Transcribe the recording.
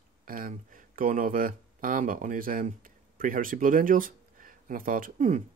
going over armour on his pre-heresy Blood Angels, and I thought,